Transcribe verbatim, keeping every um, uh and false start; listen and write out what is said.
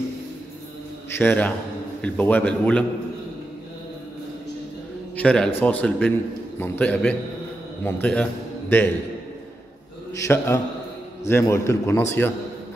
شارع البوابة الأولى، شارع الفاصل بين منطقة ب ومنطقة د. الشقة زي ما قلت لكم ناصية.